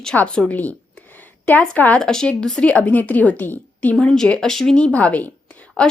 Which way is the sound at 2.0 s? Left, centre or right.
Centre.